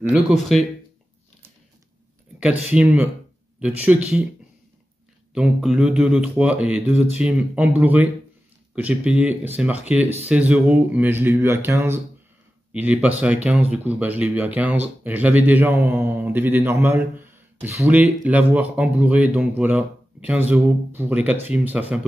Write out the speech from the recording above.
Le coffret, 4 films de Chucky, donc le 2, le 3 et deux autres films en Blu-ray que j'ai payé, c'est marqué 16 €, mais je l'ai eu à 15. Il est passé à 15, du coup bah, je l'ai eu à 15. Je l'avais déjà en DVD normal, je voulais l'avoir en Blu-ray, donc voilà, 15 € pour les 4 films, ça fait un peu